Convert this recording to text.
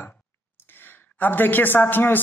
अब देखिए साथियों,